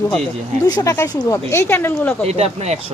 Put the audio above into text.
হবে। 200 টাকায় শুরু হবে। এই ক্যান্ডেলগুলো কত? এটা আপনার 100।